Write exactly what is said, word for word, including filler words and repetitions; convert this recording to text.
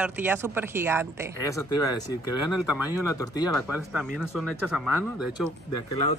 Tortilla súper gigante. Eso te iba a decir, que vean el tamaño de la tortilla, las cuales también son hechas a mano. De hecho, de aquel lado.